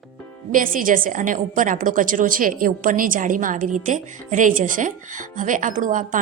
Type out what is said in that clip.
બેસી જશે અને ઉપર આપણો કચરો છે એ ઉપરની જાળીમાં આવી રીતે રહી જશે. હવે આપણું આ